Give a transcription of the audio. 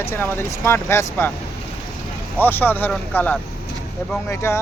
আছেন আমাদের smart Vespa, অসাধারণ কালার, এবং এটা।